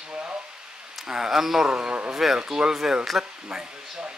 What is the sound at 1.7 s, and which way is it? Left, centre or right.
A man's voice, right.